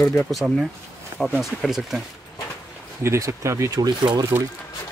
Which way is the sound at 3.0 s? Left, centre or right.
Right.